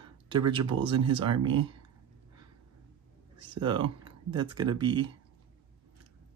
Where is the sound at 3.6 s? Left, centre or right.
Centre.